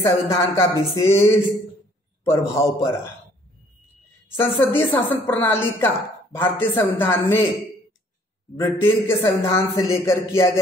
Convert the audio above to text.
संविधान का विशेष प्रभाव पड़ा। संसदीय शासन प्रणाली का भारतीय संविधान में ब्रिटेन के संविधान से लेकर किया।